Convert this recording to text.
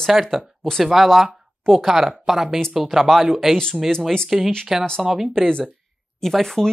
Certa, você vai lá, pô, cara, parabéns pelo trabalho, é isso mesmo, é isso que a gente quer nessa nova empresa. E vai fluir.